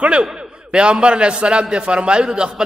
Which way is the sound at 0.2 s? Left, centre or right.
Right.